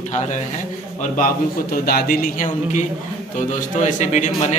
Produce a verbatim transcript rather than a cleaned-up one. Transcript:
उठा रहे हैं और बाबू को तो दादी ली है उनकी। तो दोस्तों ऐसे वीडियो में बने।